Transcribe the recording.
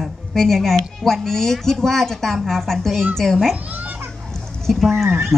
เป็นยังไง วันนี้คิดว่าจะตามหาฝันตัวเองเจอไหม คิดว่า